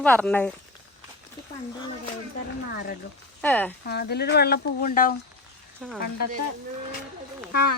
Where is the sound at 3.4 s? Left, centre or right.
Centre.